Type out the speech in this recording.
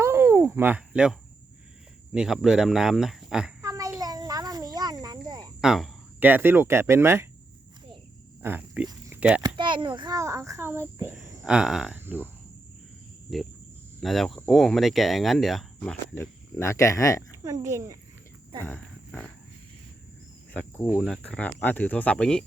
มาเร็ว นี่ครับเรือดำน้ำนะอ่ะ ทำไมเรือน้ำมันมียอดนั้นด้วยอะ อ้าวแกะสิลูกแกะเป็นไหม เป็น อ่ะแกะ แต่หนูเข้าเอาเข้าไม่เป็น ดู เดี๋ยวน่าจะโอ้ไม่ได้แกะอย่างนั้นเดี๋ยวมาเดี๋ยวนาแกะให้ มันดินอะ สักครู่นะครับอ่ะถือโทรศัพท์ไว้งี้